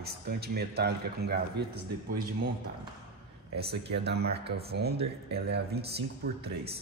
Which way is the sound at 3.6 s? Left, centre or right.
Right.